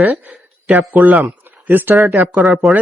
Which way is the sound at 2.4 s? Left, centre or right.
Centre.